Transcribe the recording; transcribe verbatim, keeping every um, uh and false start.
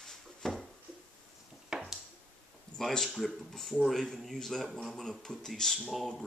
Vice grip, but before I even use that one, I'm gonna put the small grip.